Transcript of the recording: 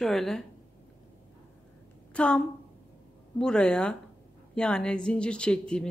Şöyle tam buraya, yani zincir çektiğimiz.